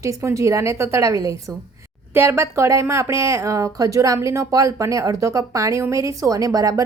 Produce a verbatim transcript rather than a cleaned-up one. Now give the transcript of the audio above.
Teaspoon જીરાને તતડાવી લઈશું. ત્યારબાદ કઢાઈમાં આપણે ખજૂર આંબલીનો પલ્પ અને અડધો કપ પાણી ઉમેરીશું અને બરાબર.